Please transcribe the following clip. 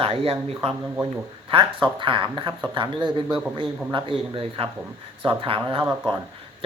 ยยังมีความกังวลอยู่ทักสอบถามนะครับ สอบถามได้เลยเป็นเบอร์ผมเองผมรับเองเลยครับผมสอบถามกันเข้ามาก่อน